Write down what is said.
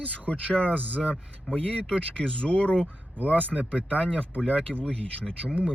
Хоча, з моєї точки зору, власне, питання в поляків логічне. Чому ми